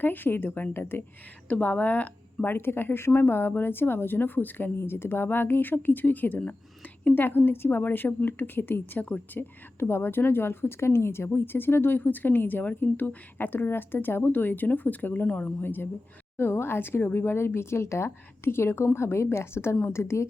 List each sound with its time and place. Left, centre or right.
0.0 s speech: left
1.5 s speech: left